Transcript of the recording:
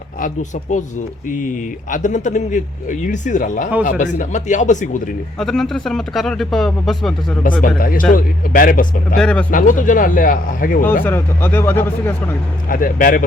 ಅದು ಸಪೋಸ್ ಈ ಅದ ನಂತರ ನಿಮ್ಗೆ ಇಳಿಸಿದ್ರಲ್ಲ ಆ ಬಸ್ಸಿನ, ಮತ್ತೆ ಯಾವ ಬಸ್ಸಿಗೆ ಹೋದ್ರಿ ನೀವು? ಅದ್ರ ನಂತರ ಸರ್ ಮತ್ತೆ ಕಾರವಾರ ಡಿಪೋ ಬಸ್ ಬಂತು ಸರ್. ಬಸ್ ಬಂತ? ಎಷ್ಟು ಬೇರೆ ಬಸ್ ಬಂತ? ಬೇರೆ ಬಸ್. 40 ಜನ ಅಲ್ಲೇ ಹಾಗೆ ಹೋದ್ರ? ಹೌದು ಸರ್, ಹೌದು, ಅದೇ ಬಸ್ಸಿಗೆ ಹಸ್ಕೊಂಡು ಹೋಗಿದ್ದು. ಅದೇ ಬೇರೆ.